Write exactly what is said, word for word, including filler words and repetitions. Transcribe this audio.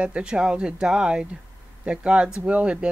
That the child had died, that God's will had been.